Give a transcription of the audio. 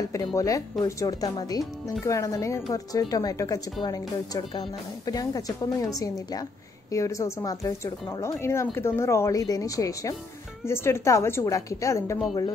താല്പര്യം പോലെ ഒഴിച്ചു കൊടുത്താൽ മതി. നിങ്ങൾക്ക് വേണമെന്നുണ്ടെങ്കിൽ കുറച്ച് ടൊമാറ്റോ കച്ചപ്പ് വേണമെങ്കിൽ ഒഴിച്ചു കൊടുക്കാവുന്നതാണ്. ഇപ്പോൾ ഞാൻ കച്ചപ്പൊന്നും യൂസ് ചെയ്യുന്നില്ല, ഈ ഒരു സോസ് മാത്രമേ വെച്ച് കൊടുക്കണുള്ളൂ. ഇനി നമുക്കിതൊന്ന് റോൾ ചെയ്തതിന് ശേഷം ജസ്റ്റ് ഒരു തവ ചൂടാക്കിയിട്ട് അതിന്റെ മുകളിൽ